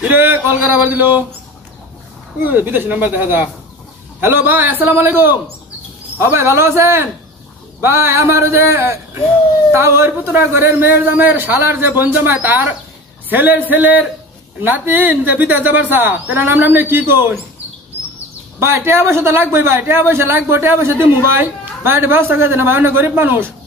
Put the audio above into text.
রে কল করা আবার দিল, বিদেশি নাম্বার দেখা যা। হ্যালো ভাই, আসসালামু আলাইকুম। ও ভাই, ভালো আছেন? ভাই, আমার ওই যে তাওর পুতরা ঘরের মেয়ের জামাইয়ের শালার যে বোন জামাই, তার ছেলের ছেলের নাতিন যে বিদেশ যাবার চা, তার নাম নাম কি কোন ভাই? টিয়া পয়সা তো লাগবেই ভাই, টিয়া পয়সা লাগবো, টিয়া পয়সা দিমু ভাই। ভাই, একটা ব্যবস্থা করে দেন ভাই, অনেক গরিব মানুষ।